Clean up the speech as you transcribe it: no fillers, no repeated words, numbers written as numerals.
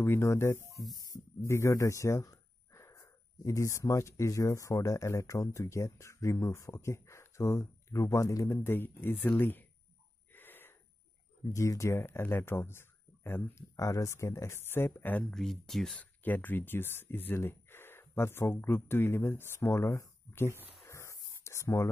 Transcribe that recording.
We know that bigger the shell, it is much easier for the electron to get removed. Okay, so group 1 element, they easily give their electrons and others can accept and reduce, get reduced easily. But for group 2 element, smaller, okay, smaller.